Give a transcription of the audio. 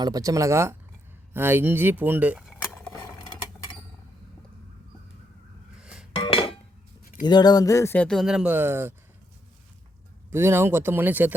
4 பச்சை மிளகாய், இஞ்சி பூண்டு இதோட வந்து சேர்த்து வந்து நம்ம புதினாவும் கொத்தமல்லியும் சேர்த்து.